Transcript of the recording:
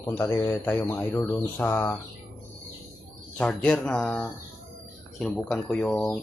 Punta tayo mga idol doon sa charger na sinubukan ko yung.